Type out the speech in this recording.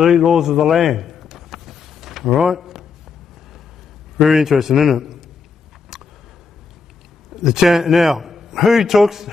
Laws of the land. All right? Very interesting, isn't it? Now, who